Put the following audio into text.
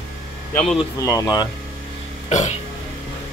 Yeah, I'm gonna look for them online.